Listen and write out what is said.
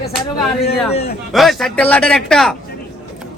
ওই চারটা লাটের একটা।